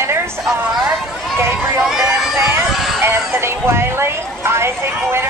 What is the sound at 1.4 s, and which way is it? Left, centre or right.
Run, right.